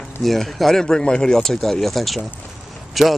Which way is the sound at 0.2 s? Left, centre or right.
Centre.